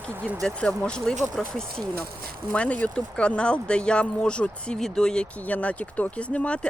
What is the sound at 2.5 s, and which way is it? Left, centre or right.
Speech, left.